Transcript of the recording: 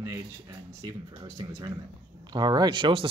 Age and Steven for hosting the tournament. All right, show us the